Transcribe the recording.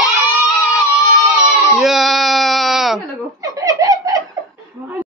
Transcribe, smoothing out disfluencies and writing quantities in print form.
ইয়া।